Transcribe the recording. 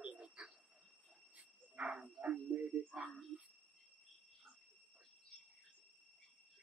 Mê đi.